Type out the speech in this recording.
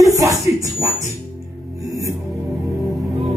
UVashithi wathi.